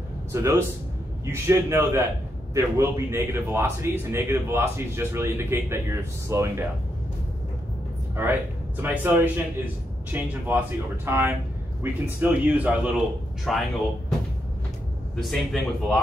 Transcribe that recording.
So those, you should know that there will be negative velocities, and negative velocities just really indicate that you're slowing down. All right, so my acceleration is change in velocity over time. We can still use our little triangle, the same thing with velocity.